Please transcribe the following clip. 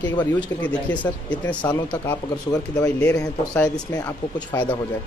एक बार यूज करके देखिए सर, इतने सालों तक आप अगर शुगर की दवाई ले रहे हैं तो शायद इसमें आपको कुछ फ़ायदा हो जाए।